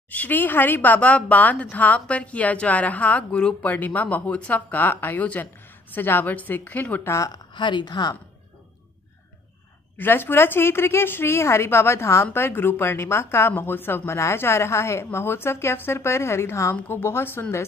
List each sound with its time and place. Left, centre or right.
0.1 s speech: left
3.6 s speech: left
7.1 s speech: left
7.5 s speech: left
9.9 s speech: left